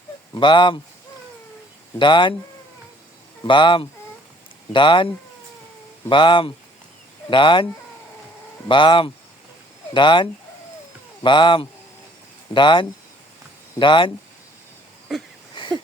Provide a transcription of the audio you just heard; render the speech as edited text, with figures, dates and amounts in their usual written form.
বাম, ডান, বাম, ডান, বাম, ডান, বাম, ডান, বাম, ডান, ডান।